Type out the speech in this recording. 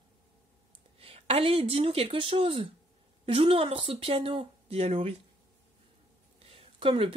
Allez, dis-nous quelque chose. Joue-nous un morceau de piano, dit Alori. Comme le